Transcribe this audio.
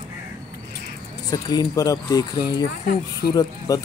Screen पर आप देख रहे हैं ये खूबसूरत।